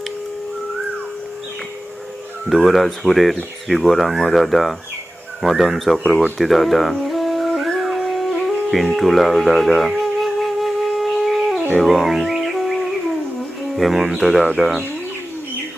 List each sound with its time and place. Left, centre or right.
2.6 s speech: centre
6.4 s howl: centre
11.8 s music: centre
13.7 s speech: centre